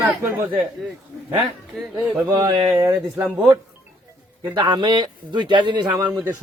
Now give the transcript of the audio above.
করবো যে হ্যাঁ কইব এরে দিছিলাম ভোট, কিন্তু আমি দুইটা জিনিস আমার মধ্যে।